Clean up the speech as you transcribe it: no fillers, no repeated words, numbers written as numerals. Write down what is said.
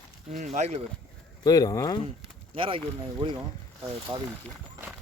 ம், வாய்க்குள்ள போயிடும். போயிடும். நேரம் ஆக்கி விடணும், ஓடிடும். பாதிக்கு.